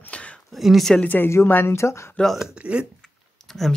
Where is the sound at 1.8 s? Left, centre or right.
Left.